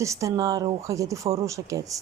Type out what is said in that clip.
Στενά ρούχα, γιατί φορούσα και έτσι.